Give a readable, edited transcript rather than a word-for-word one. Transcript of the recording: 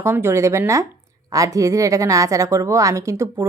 রকম জড়িয়ে দেবেন না। আর ধীরে ধীরে এটাকে নাড়াচাড়া করব। আমি কিন্তু পুরো।